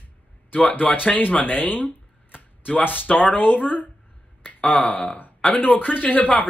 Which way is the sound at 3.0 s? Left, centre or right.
Left.